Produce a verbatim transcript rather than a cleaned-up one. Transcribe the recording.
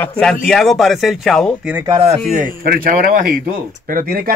Santiago parece el Chavo, tiene cara de así de. Pero el Chavo era bajito. Pero tiene cara.